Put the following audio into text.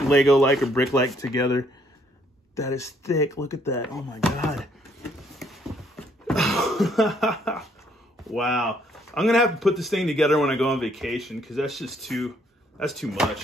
Lego-like or BrickLike together. That is thick. Look at that. Oh my God. Wow. I'm gonna have to put this thing together when I go on vacation because that's just too much.